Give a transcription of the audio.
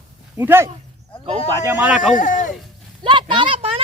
ઉઠાય. કહું ભાજ્યા મારા કહું. લે તારા.